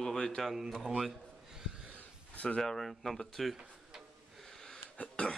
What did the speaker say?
All the way down in the hallway. This is our room number 2.